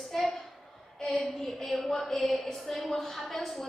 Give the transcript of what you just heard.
Step, explain what happens when.